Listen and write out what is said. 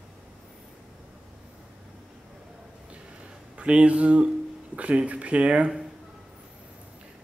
Please click pair.